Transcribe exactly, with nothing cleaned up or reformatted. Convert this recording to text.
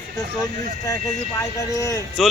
চল্লিশ টাকা কেজি পাইকারি।